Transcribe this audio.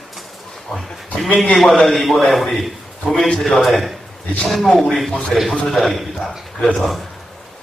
김민기 과장이 이번에 우리 도민체전의 실무 우리 부서의 부서장입니다. 그래서.